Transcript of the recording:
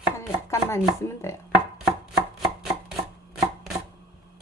파는 약간만 있으면 돼요.